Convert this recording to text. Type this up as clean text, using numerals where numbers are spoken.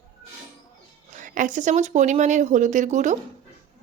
1 চা চামচ পরিমাণের হলুদের গুঁড়ো।